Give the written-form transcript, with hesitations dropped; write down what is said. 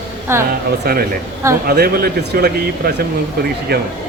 അവസാനമല്ലേ? അപ്പം അതേപോലെ ട്വിസ്റ്റുകളൊക്കെ ഈ പ്രാവശ്യം നമുക്ക് പ്രതീക്ഷിക്കാമോ?